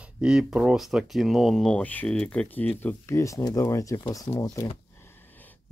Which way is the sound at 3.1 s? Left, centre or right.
Left.